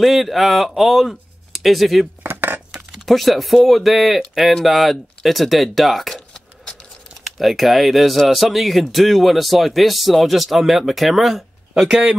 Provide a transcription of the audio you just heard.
Lid on is if you push that forward there, and it's a dead duck. Okay, there's something you can do when it's like this, and I'll just unmount my camera. Okay,